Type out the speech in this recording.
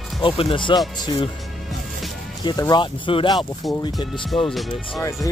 Open this up to get the rotten food out before we can dispose of it. So. All right, so